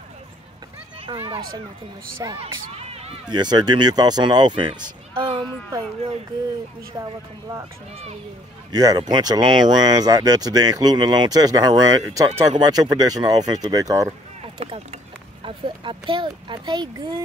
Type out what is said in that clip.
I don't gotta say nothing else. Sacks. Yes, sir. Give me your thoughts on the offense. We played real good. We just gotta work on blocks, and that's really good. You had a bunch of long runs out there today, including a long touchdown run. Talk about your production of the offense today, Carter. I think I played good.